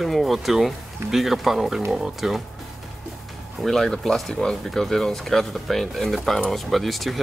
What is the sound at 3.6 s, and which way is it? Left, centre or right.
Speech, centre.